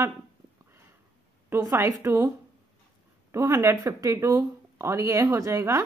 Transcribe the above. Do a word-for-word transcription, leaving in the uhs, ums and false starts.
Two five two, two hundred fifty two और ये हो जाएगा।